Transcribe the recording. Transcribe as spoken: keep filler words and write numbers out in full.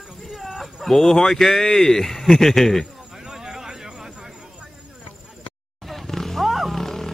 冇開機。